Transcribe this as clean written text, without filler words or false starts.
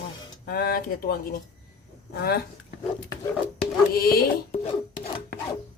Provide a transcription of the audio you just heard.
Ha, kita tuang gini. Ha. Okey.